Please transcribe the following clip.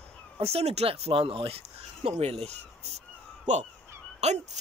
I'm so neglectful, aren't I? Not really. Well, I'm